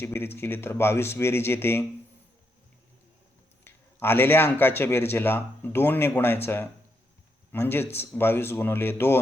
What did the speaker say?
बेरीज केली तर 22 बेरीज येते. आलेल्या अंकाच्या बेरजेला 2ने गुणायचं, म्हणजेच 22 गुणवले 2.